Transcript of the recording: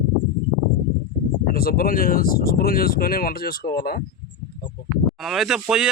ఇటు శుభ్రం చేసుకొని వంట చేసుకోవాలా. మనమైతే పొయ్యి.